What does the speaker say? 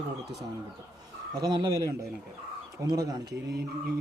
Quality സാധനം കിട്ടും. അതൊക്കെ നല്ല വിലയുണ്ട് അതിനൊക്കെ. ഒന്നുകൂടെ കാണിക്കുക. ഇനി.